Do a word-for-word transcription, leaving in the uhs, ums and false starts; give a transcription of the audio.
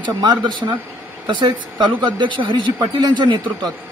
मार्गदर्शनात तसेच तालुका अध्यक्ष हरीशजी पाटील यांच्या नेतृत्वात.